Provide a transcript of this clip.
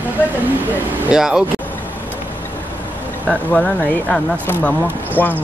Ya, ok. Ah, voilà, na ye nasomba mwa kwanga.